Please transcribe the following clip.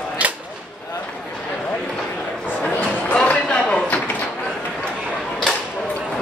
Open doubles.